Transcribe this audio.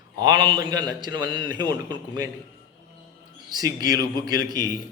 ఆనందంగా నచ్చినవన్నీ వండుకుని కుమ్మేయండి. స్విగ్గీలు బుగ్గీలకి.